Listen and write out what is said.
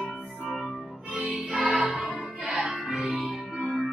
We can look at me.